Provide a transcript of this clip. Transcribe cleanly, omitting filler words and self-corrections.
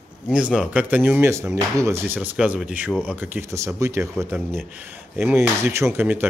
Не знаю, как-то неуместно мне было здесь рассказывать еще о каких-то событиях в этом дне. И мы с девчонками так.